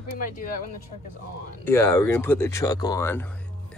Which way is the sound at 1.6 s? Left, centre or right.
Centre.